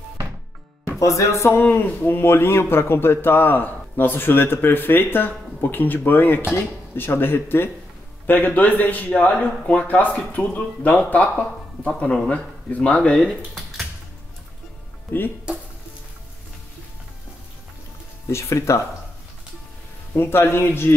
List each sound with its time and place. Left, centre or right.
0.9 s music: left
1.6 s a man's voice: left; by 13.3 s centre
13.3 s typing: centre
15.1 s speech: left
15.5 s a sound: centre
18.3 s a man's voice: left
20.2 s a man's voice: left